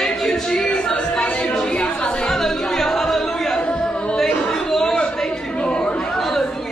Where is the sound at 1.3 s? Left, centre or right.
Left.